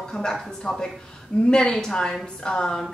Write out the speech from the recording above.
I'll come back to this topic many times.